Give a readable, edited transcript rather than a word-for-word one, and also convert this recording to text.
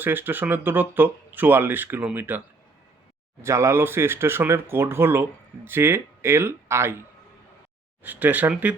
স্টেশনের দূরত্ব 44 কিলোমিটার। জালালসি স্টেশনের কোড হল JLI। স্টেশনটি।